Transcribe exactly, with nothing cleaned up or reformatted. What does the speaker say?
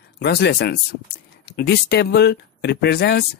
Congratulations. This table represents